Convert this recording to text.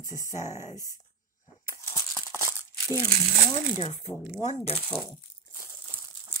Size. They're wonderful, wonderful.